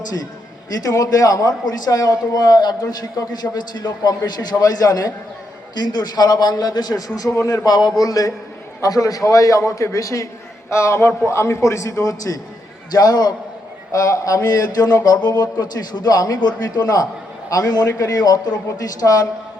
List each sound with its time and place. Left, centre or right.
0.9 s a man's voice: left
4.2 s a man's voice: left
13.9 s a man's voice: left